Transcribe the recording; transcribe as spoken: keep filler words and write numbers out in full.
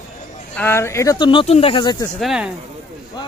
আর এটা তো নতুন দেখা যাইতেছে, তাই না?